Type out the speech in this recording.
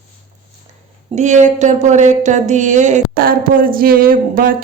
দিয়ে একটার পর একটা দিয়ে তারপর যে বাকি।